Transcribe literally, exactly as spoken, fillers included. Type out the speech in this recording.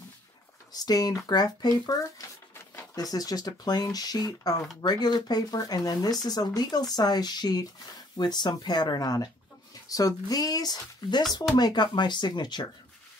Stained graph paper. This is just a plain sheet of regular paper, and then this is a legal size sheet with some pattern on it. So these, this will make up my signature.